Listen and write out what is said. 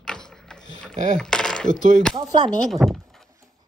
É, eu tô igual o Flamengo.